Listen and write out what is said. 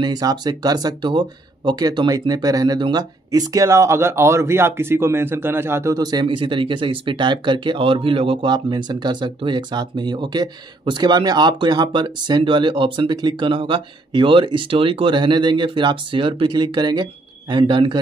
हिसाब से कर सकते हो। ओके, तो मैं इतने पे रहने दूंगा। इसके अलावा अगर और भी आप किसी को मेंशन करना चाहते हो तो सेम इसी तरीके से इस पर टाइप करके और भी लोगों को आप मेंशन कर सकते हो एक साथ में ही। ओके, उसके बाद में आपको यहाँ पर सेंड वाले ऑप्शन पे क्लिक करना होगा। Your story को रहने देंगे, फिर आप शेयर पे क्लिक करेंगे एंड डन।